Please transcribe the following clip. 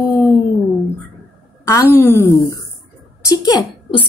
अंग, ठीक है।